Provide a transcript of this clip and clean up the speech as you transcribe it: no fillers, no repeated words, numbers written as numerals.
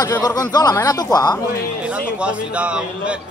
Del Gorgonzola, ma è nato qua? È nato qua, si dà un.